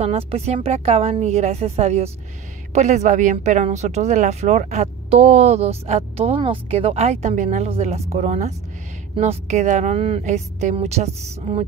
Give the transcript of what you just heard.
Pues siempre acaban y gracias a Dios pues les va bien, pero a nosotros de la flor, a todos nos quedó, ay, también a los de las coronas, nos quedaron muchas.